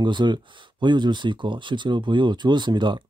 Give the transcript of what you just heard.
것을 보여줄 수 있고 실제로 보여주었습니다.